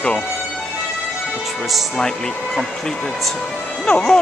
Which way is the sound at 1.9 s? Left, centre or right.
Centre.